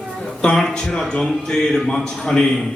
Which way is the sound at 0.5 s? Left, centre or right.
Centre.